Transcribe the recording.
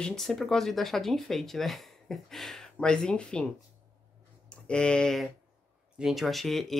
A gente sempre gosta de deixar de enfeite, né? Mas enfim. Gente, eu achei